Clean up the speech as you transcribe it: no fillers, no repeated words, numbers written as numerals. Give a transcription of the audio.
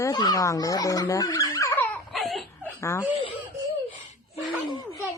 อพี่น้องเด้อเบิ่งเด้อ เอา